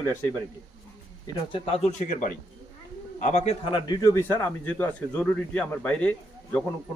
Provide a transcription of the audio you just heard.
চলে আসছে এই বাড়িতে। এটা হচ্ছে তাজুল শেখের বাড়ি। আমাকে থানার ডিউটি অফিসার, আমি যেহেতু আজকে জরুরি ডিউটি, আমার বাইরে যখন কোনো